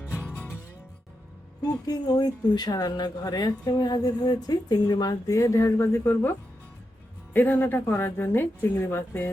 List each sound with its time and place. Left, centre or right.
1.6 s speech: left
7.3 s a woman's voice: left